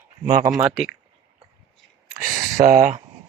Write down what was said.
Mga kamatik, sa